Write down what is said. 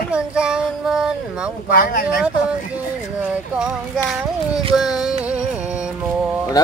Mình sao mình mong còn nhớ thương chi người con gái quê mùa.